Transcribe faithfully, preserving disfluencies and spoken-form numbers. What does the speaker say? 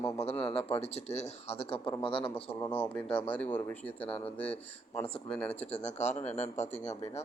நம்ம முதல்ல நல்லா படிச்சுட்டு அதுக்கப்புறமா தான் நம்ம சொல்லணும் அப்படின்ற மாதிரி ஒரு விஷயத்தை நான் வந்து மனசுக்குள்ளே நினச்சிட்டு இருந்தேன். காரணம் என்னென்னு பார்த்தீங்க அப்படின்னா.